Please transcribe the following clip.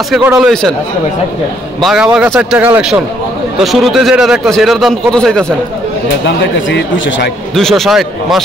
আজকে কটা লইছেন? বাঘা বাঘা চারটা কালেকশন। তো শুরুতে যেটা দেখতেছি এটার দাম কত চাইতেছেন? এটার দাম চাইতেছি 260। 260।